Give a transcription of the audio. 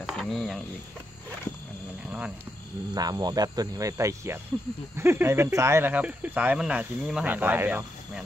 สิมีหยังอีก อันนี้มันหยังน้อนี่ หน้าหม้อแบตตัวนี้ไว้ไต่เขียด ให้เป็นสายแหละครับ สายมันน่าสิมีมาให้หลายแบบ หลากหลายเนาะ แม่น